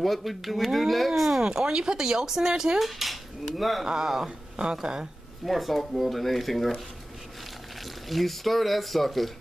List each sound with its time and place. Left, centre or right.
0.0 s speech: centre
1.4 s speech: centre
2.8 s speech: centre
3.8 s speech: centre
5.4 s speech: centre
8.1 s speech: centre